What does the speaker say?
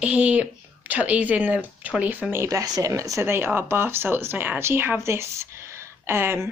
He chucked these in the trolley for me, bless him. So they are bath salts, and I actually have this.